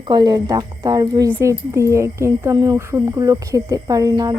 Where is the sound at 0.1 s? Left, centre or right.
Centre.